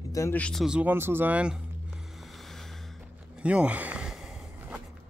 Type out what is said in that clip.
Identisch zu Suron zu sein. Jo.